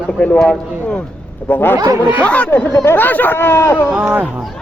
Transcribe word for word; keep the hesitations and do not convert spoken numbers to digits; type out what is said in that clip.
খেলোয়াড় এবং আক্রমণে কিন্তু এসেছে। হায় হায়।